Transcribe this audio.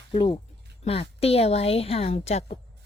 ปลูกหมากเตี้ยไว้ห่างจาก